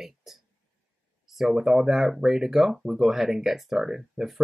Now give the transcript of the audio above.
So with all that ready to go, we'll go ahead and get started.